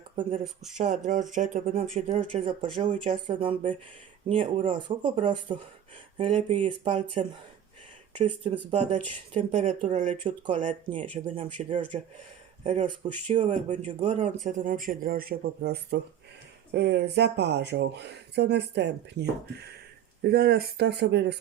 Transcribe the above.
Jak będę rozpuszczała drożdże, to by nam się drożdże zaparzyły i ciasto nam by nie urosło. Po prostu najlepiej jest palcem czystym zbadać temperaturę leciutko letnie, żeby nam się drożdże rozpuściły, bo jak będzie gorące, to nam się drożdże po prostu zaparzą. Co następnie? Zaraz to sobie